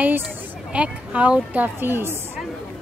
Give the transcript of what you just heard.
Guys, egg out the fish.